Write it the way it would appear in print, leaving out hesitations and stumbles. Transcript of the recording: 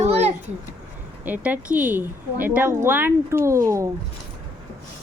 এটা কি? এটা 1 2।